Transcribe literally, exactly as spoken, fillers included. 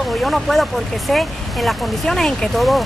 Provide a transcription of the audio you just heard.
O yo no puedo porque sé en las condiciones en que todos.